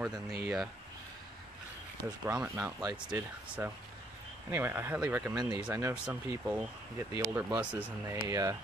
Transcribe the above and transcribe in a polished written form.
Than the those grommet mount lights did. So anyway, I highly recommend these. I know some people get the older buses and they